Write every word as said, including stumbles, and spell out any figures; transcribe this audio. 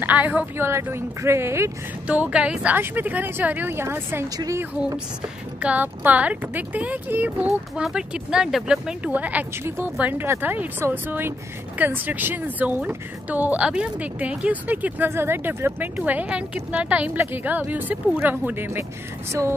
I hope you all are doing great. तो guys, आज मैं दिखाने जा रही हूँ यहाँ सेंचुरी होम्स का पार्क। देखते हैं कि वो वहाँ पर कितना डेवलपमेंट हुआ है। एक्चुअली वो बन रहा था, it's also in construction zone. तो अभी हम देखते हैं कि उसमें कितना ज़्यादा डेवलपमेंट हुआ है एंड कितना टाइम लगेगा अभी उसे पूरा होने में। सो,